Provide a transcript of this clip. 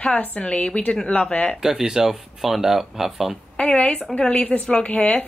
Personally, we didn't love it. Go for yourself, find out, have fun. Anyways, I'm going to leave this vlog here.